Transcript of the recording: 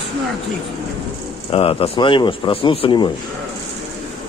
А, от сна не можешь, проснуться не можешь.